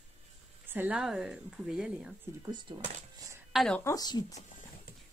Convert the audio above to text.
Celle-là, vous pouvez y aller, hein, c'est du costaud. Hein. Alors, ensuite,